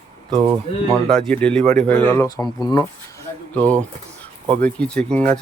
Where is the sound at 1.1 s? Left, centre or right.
Centre.